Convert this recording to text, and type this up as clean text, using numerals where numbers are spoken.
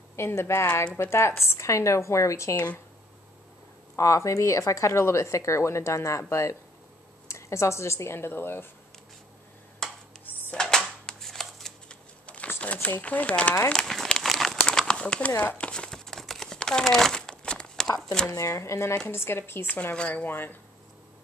In the bag, but that's kind of where we came off. Maybe if I cut it a little bit thicker, it wouldn't have done that, but it's also just the end of the loaf. So I'm just going to take my bag, open it up, go ahead, pop them in there, and then I can just get a piece whenever I want.